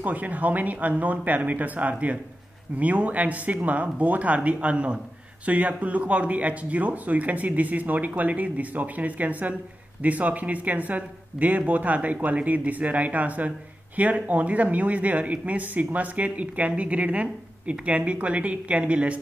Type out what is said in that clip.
Question, how many unknown parameters are there? Mu and sigma both are the unknown. So you have to look about the H0. So you can see this is not equality, this option is cancelled, this option is cancelled, they both are the equality, this is the right answer. Here only the mu is there, it means sigma square, it can be greater than, it can be equality, it can be less.